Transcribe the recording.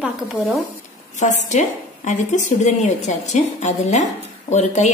பார்க்க போகிறோம். ஃபர்ஸ்ட் அதுக்கு சுடுதண்ணி வச்சாச்சு. அதில் ஒரு கை